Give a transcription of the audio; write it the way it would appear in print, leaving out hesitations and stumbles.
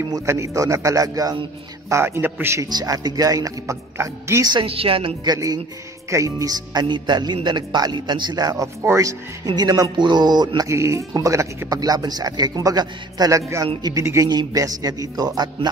Kalimutan ito na talagang in-appreciate si Ate Guy, nakipagtagisan siya ng galing kay Miss Anita Linda, nagpalitan sila. Of course, hindi naman puro kumbaga nakikipaglaban sa Ate Guy. Kumbaga talagang ibinigay niya yung best niya dito at